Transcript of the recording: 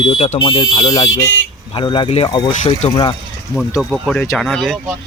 ভিডিওটা তোমাদের ভালো লাগবে, ভালো লাগলে অবশ্যই তোমরা মন্তব্য করে জানাবে।